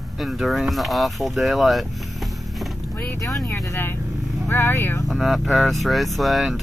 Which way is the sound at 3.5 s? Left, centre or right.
Left.